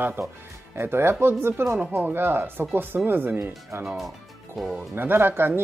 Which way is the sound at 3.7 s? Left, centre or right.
Right.